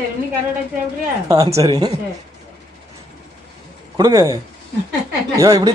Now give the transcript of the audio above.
நீ கருவாடை சாப்பிட்றியா? ஆ சரி, கொடுங்க. ஐயோ இப்படி.